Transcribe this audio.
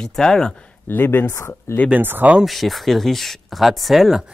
Vital, Lebensraum chez Friedrich Ratzel.